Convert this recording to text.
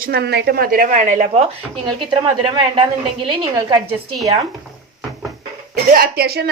നന്നായിട്ട് മധുരം വേണമല്ലോ. അപ്പോൾ നിങ്ങൾക്ക് ഇത്ര മധുരം വേണ്ടാന്നുണ്ടെങ്കിൽ നിങ്ങൾക്ക് അഡ്ജസ്റ്റ് ചെയ്യാം. ഇത് അത്യാവശ്യം.